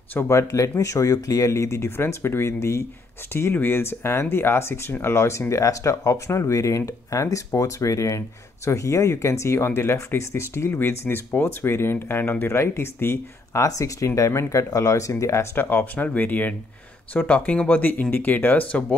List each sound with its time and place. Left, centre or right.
0.1 s speech: left
13.6 s speech: left
15.5 s speech: left